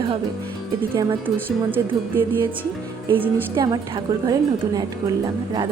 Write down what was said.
হবে। এদিকে আমার তুলসী মঞ্চে ধূপ দিয়ে দিয়েছি। এই জিনিসটা আমার ঠাকুর ঘরে নতুন অ্যাড করলাম। রাধা।